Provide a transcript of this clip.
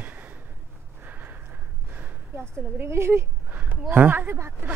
प्यास तो लग रही मुझे भी। वो वहाँ से भागते।